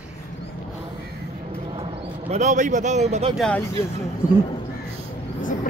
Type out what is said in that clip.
बताओ भाई, बताओ बताओ क्या हाल किया इसने।